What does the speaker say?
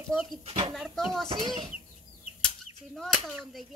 Puedo pelar todo así, si no hasta donde.